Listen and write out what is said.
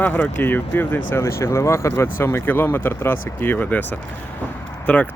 Агро, Київ Південь, селище Глеваха, 27 кілометр траси Київ-Одеса.